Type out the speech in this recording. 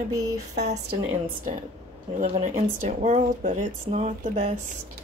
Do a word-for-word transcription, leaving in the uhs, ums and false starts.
Be fast and instant. We live in an instant world, but it's not the best.